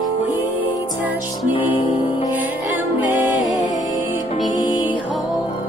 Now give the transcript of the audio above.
He touched me and made me whole.